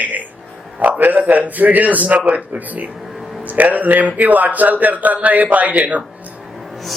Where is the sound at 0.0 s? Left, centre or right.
Right.